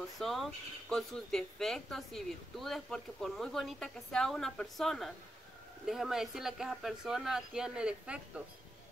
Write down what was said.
Son, con sus defectos y virtudes, porque por muy bonita que sea una persona, déjeme decirle que esa persona tiene defectos.